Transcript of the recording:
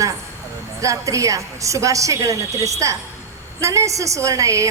ರಾತ್ರಿಯ ಶುಭಾಶಯಗಳನ್ನು ತಿಳಿಸ್ತಾ, ನನ್ನ ಹೆಸರು ಸುವರ್ಣ ಎ.